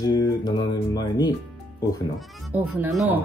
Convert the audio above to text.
17年前に大船。大船の。